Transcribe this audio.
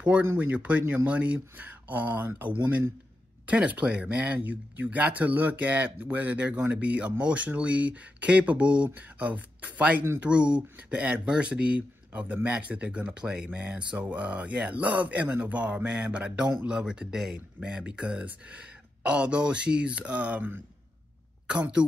Important when you're putting your money on a woman tennis player, man. You got to look at whether they're going to be emotionally capable of fighting through the adversity of the match that they're going to play, man. So, yeah, love Emma Navarro, man, but I don't love her today, man, because although she's come through